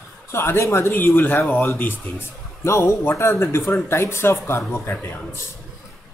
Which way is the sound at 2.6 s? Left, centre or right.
Left.